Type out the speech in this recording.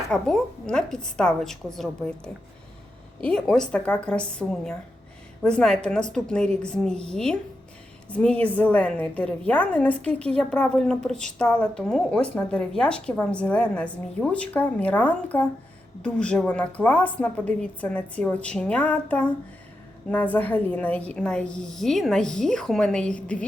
Або на підставочку зробити. І ось така красуня. Ви знаєте, наступний рік змії. Змії зеленої дерев'яної, наскільки я правильно прочитала, тому ось на дерев'яшки вам зелена зміючка, міранка. Дуже вона класна, подивіться на ці оченята, на взагалі на її, на їх, у мене їх дві.